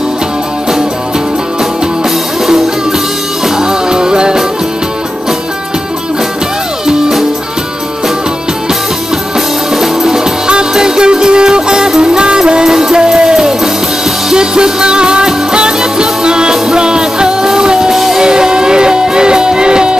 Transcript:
All right. I think of you every night and day. You took my heart and you took my pride away.